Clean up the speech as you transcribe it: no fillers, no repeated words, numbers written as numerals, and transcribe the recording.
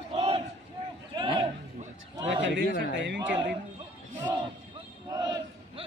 वो चल रही है सर, टाइमिंग चल रही है।